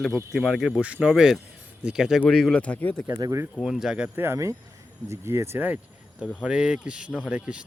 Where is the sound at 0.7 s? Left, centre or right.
Centre.